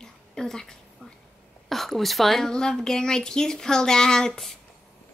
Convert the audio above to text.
It was actually fun. Oh, it was fun? I love getting my teeth pulled out.